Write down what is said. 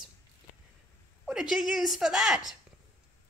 What did you use for that?